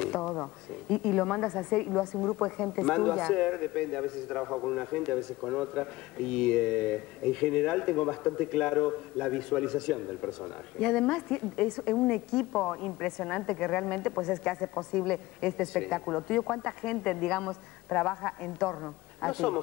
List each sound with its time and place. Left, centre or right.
0.0 s a woman's voice: centre